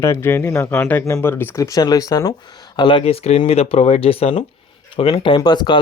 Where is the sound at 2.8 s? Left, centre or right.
Left.